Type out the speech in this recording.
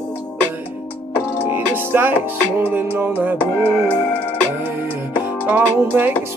We just stay smoothing on that boom, yeah. Gon' make it.